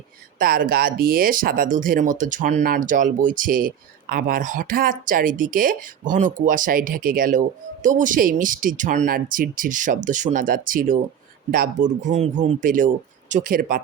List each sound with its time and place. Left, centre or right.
0.3 s speech: right